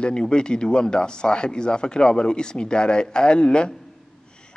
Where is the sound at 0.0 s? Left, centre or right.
Left.